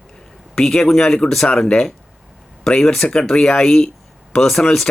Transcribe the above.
PK Kunhalikutty സാറിന്റെ private സെക്രട്ടറിയായി personal.